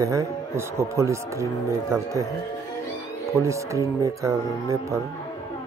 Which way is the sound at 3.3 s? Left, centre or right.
Centre.